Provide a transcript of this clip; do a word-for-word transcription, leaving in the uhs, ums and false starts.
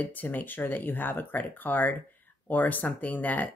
To make sure that you have a credit card or something that